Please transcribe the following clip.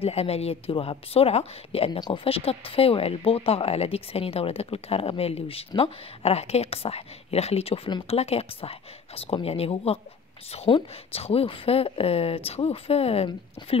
العملية ديروها بسرعة، لأنكم فاش كطفيو على البوطه على ديك سنيده ولا داك الكراميل اللي وجدنا راه كيقصح، الا خليتوه في المقله كيقصح. خاصكم يعني هو سخون تخويوه في.